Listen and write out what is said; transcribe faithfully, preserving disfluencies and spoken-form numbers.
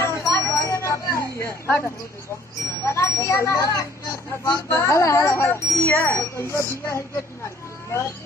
हला हला हला।